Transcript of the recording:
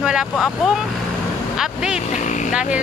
Wala po akong update dahil